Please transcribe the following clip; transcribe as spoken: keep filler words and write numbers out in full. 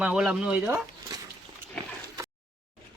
ઓલામ ન હોય તો.